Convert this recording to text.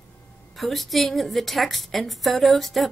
Posting the text and photo step